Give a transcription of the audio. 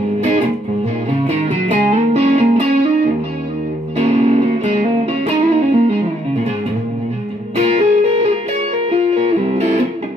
(no speech)